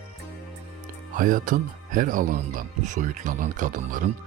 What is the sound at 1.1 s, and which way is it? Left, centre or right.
Speech, right.